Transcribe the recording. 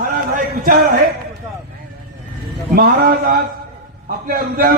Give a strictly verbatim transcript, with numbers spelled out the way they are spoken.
महाराज हा एक विचार आहे. महाराज आज आपल्या हृदया.